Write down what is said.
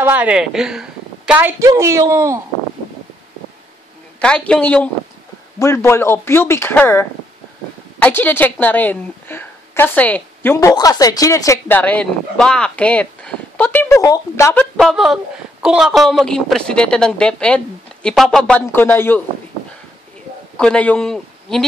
Naman eh. Kahit yung iyong bulbol o pubic hair ay chinecheck na rin. Kasi, yung buhok kasi, chinecheck na rin. Bakit? Pati buhok, dapat ba kung ako maging presidente ng DepEd, ipapaban ko na yung hindi.